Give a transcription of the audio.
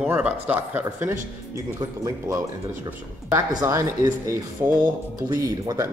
More about stock cut or finish, you can click the link below in the description. Back design is a full bleed. What that